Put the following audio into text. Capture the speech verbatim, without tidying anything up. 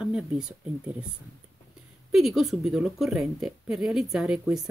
A mio avviso è interessante. Vi dico subito l'occorrente per realizzare questa.